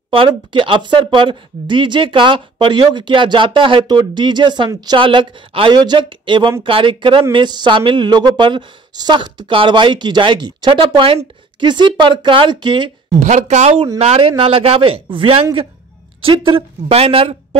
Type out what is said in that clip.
पर्व के अवसर पर डीजे का प्रयोग किया जाता है तो डीजे संचालक, आयोजक एवं कार्यक्रम में शामिल लोगों पर सख्त कार्रवाई की जाएगी। छठा पॉइंट, किसी प्रकार के भड़काऊ नारे न लगावें, व्यंग चित्र, बैनर,